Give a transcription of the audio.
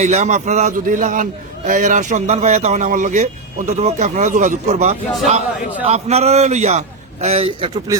আপনারা যদি লাগান এরার সন্ধান পাইয়া তাহলে আমার লগে অন্ততপক্ষে আপনারা যোগাযোগ করবা। আপনারা লইয়া একটু প্লিজ।